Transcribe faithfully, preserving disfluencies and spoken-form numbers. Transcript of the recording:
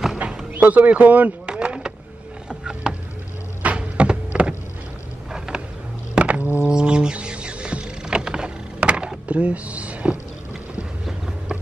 Pasó, viejón. Dos, tres.